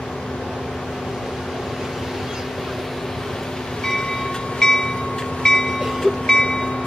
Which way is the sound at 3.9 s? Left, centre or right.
Centre.